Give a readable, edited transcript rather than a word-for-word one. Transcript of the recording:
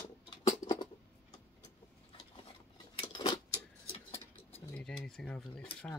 Don't need anything overly fancy.